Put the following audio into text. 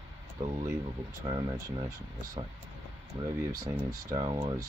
believable to our imagination. It's like whatever you've seen in Star Wars.